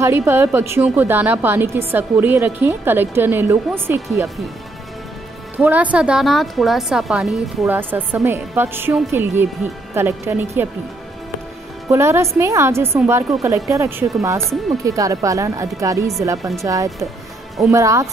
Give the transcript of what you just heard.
पहाड़ी पर पक्षियों को दाना पानी के सकोरे रखें, कलेक्टर ने लोगों से की अपील। थोड़ा सा दाना, थोड़ा सा पानी, थोड़ा सा समय पक्षियों के लिए भी, कलेक्टर ने की अपील। कोलारस में आज सोमवार को कलेक्टर अक्षय कुमार सिंह, मुख्य कार्यपालन अधिकारी जिला पंचायत उमराव।